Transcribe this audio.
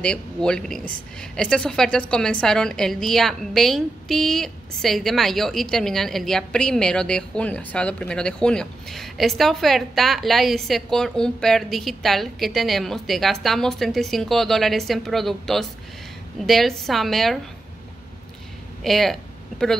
De Walgreens. Estas ofertas comenzaron el día 26 de mayo y terminan el día 1 de junio, sábado 1 de junio. Esta oferta la hice con un perk digital que tenemos de gastamos $35 en productos del Summer.